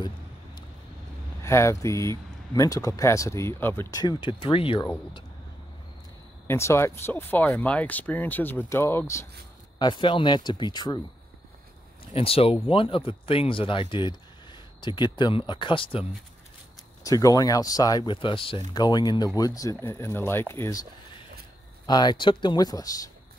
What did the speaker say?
Have the mental capacity of a 2 to 3 year old. And so far in my experiences with dogs, I found that to be true. And so one of the things that I did to get them accustomed to going outside with us and going in the woods and the like is I took them with us.